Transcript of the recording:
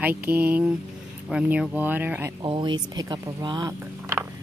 Hiking or I'm near water, I always pick up a rock.